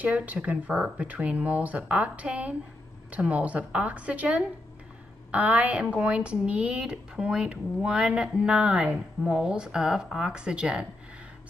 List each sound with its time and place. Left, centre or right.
0.0 s speech: right